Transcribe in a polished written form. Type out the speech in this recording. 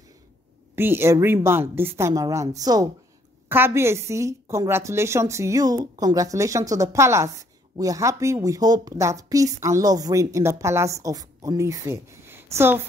be a real man this time around. So, Kabiyesi, congratulations to you. Congratulations to the palace. We are happy. We hope that peace and love reign in the palace of Oni-Ife. So,